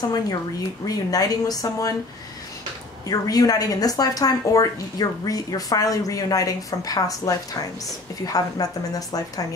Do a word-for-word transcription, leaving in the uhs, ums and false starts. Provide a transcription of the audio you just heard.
Someone, you're re- reuniting with someone. You're reuniting in this lifetime, or you're re- you're finally reuniting from past lifetimes if you haven't met them in this lifetime yet.